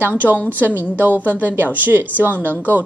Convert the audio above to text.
当中，村民都纷纷表示，希望能够。